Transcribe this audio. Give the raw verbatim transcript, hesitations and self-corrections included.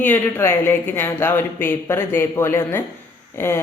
ഈ ഒരു ട്രേയിലേക്ക് ഞാൻ ഇതാ ഒരു പേപ്പർ ഇതേപോലെ ഒന്ന്.